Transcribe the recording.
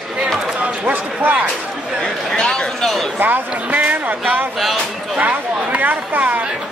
What's the price? $1,000. 1,000 a man or 1,000? 1,000. 3 out of 5.